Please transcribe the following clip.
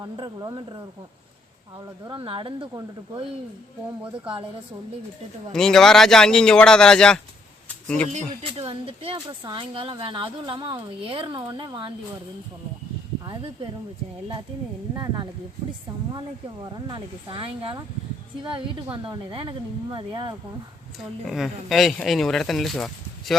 1.5 kilometre இருக்கும். அவ்வளோ தூரம் நடந்து கொண்டுட்டு போய் போகும்போது காலையில் சொல்லி விட்டுட்டு வந்து நீங்க வா ராஜா, அங்கே இங்கே ஓடாத ராஜா. சொல்லி விட்டுட்டு வந்துட்டு அப்புறம் சாயங்காலம் வேணாம். அதுவும் இல்லாமல் அவன் ஏறின உடனே வாந்தி வருதுன்னு சொல்லுவான். அது பெரும் பிரச்சனை. எல்லாத்தையும் என்ன நாளைக்கு எப்படி சமாளிக்க போகிறேன்னு நாளைக்கு சாயங்காலம் சிவா வீட்டுக்கு வந்த உடனே தான் எனக்கு நிம்மதியாக இருக்கும் சொல்லி. ஏய் ஏய், நீ ஒரு இடத்த நில்லு சிவா. சிவா.